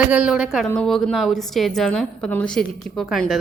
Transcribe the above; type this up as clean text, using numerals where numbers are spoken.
കളിലൂടെ കടന്നു പോകുന്ന ആ ഒരു സ്റ്റേജാണ് ഇപ്പോൾ നമ്മൾ ശരിക്കും ഇപ്പോൾ കണ്ടത്.